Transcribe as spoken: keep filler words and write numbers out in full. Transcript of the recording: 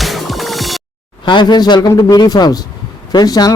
Hi friends, welcome to B D Farms. Friends, channel.